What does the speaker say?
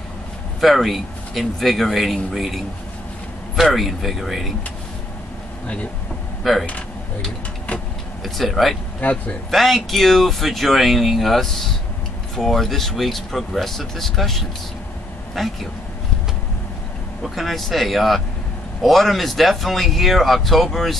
Very invigorating reading. Very invigorating. Thank you. Very. Thank you. That's it, right? That's it. Thank you for joining us for this week's Progressive Discussions. Thank you. What can I say? Autumn is definitely here. October is